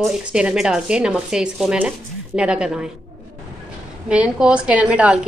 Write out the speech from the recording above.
एक स्टेनर में डाल के नमक से इसको मैंने लहदा करना है। मैंने इनको स्टेनर में डाल के।